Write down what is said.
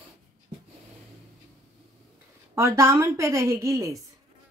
और दामन पे रहेगी लेस।